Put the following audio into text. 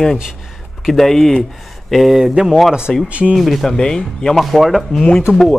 Porque daí demora sair o timbre também, e é uma corda muito boa.